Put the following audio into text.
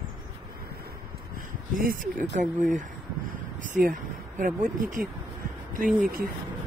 Здесь как бы все работники клиники.